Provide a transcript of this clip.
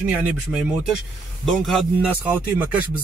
يعني باش ما يموتش. Donc هاد الناس خاوتي ما كاش.